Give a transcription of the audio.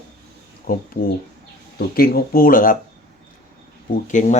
ของปู่ ตัวเก่งของปู่เหรอครับ ปู่เก่งมาก